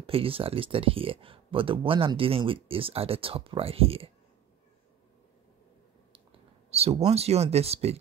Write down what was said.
Pages are listed here, but the one I'm dealing with is at the top right here. So once you're on this page,